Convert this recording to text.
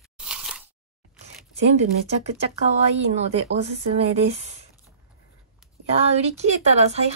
全部めちゃくちゃ可愛いのでおすすめです。いやー、売り切れたら再